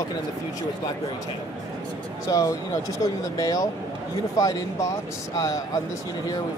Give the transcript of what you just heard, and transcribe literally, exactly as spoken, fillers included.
In the future with BlackBerry ten. So, you know, just going to the mail, unified inbox uh, on this unit here, we've